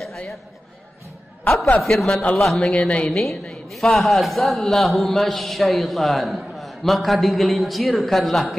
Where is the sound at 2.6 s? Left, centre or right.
Centre.